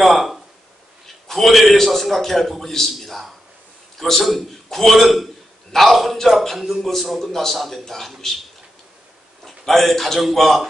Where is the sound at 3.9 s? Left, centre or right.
Centre.